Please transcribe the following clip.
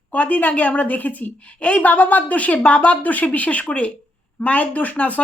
কদিন আগে আমরা দেখেছি এই বাবা মার দোষে, বাবার দোষে বিশেষ করে, মায়ের দোষ না।